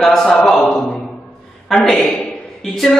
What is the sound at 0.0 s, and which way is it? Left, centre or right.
Speech, centre.